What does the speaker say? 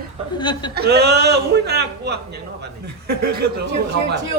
เอออุ้ยน่ากลัวอย่างนอกกันนี่ คือตัว ชิวชิวชิว